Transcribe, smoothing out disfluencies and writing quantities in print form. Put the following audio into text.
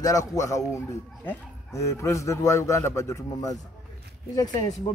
Njala kuwa kawumbi. Eh? President wa Uganda bajjo tumumaze. His Excellency.